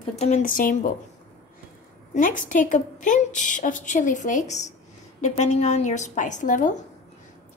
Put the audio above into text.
Put them in the same bowl. Next, take a pinch of chili flakes, depending on your spice level.